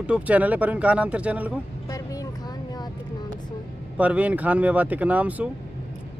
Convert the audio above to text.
YouTube channel है। परवीन, का नाम तेरे चैनल को? परवीन खान मेवाती के नाम सु। परवीन खान मेवाती के नाम सु।